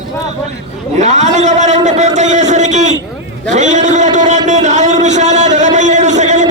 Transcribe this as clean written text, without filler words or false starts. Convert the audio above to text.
నాలుగవ రౌండ్ పూర్తయ్యేసరికి 1000 అడుగుల దూరాన్ని 4 నిమిషాల 47 సెకండ్లు.